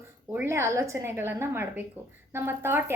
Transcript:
ಒಳ್ಳೆ ಆಲೋಚನೆಗಳನ್ನು ಮಾಡಬೇಕು. ನಮ್ಮ ಥಾಟ್.